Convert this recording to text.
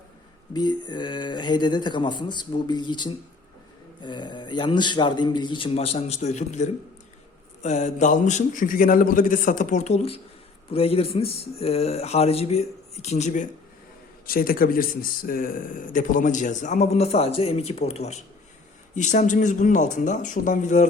bir HDD takamazsınız. Bu bilgi için, yanlış verdiğim bilgi için başlangıçta özür dilerim. Dalmışım. Çünkü genelde burada bir de SATA portu olur. Buraya gelirsiniz. Harici bir ikinci bir şey takabilirsiniz. Depolama cihazı. Ama bunda sadece M2 portu var. İşlemcimiz bunun altında. Şuradan vidaları